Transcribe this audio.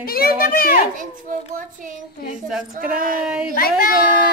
Thanks for watching. Please subscribe. Bye bye.